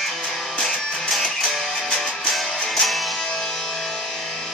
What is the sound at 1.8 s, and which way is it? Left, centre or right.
Music, left.